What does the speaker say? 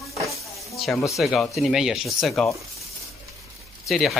全部色膏，这里面也是色膏，这里还。